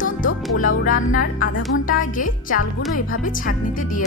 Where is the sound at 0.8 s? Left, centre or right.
Left.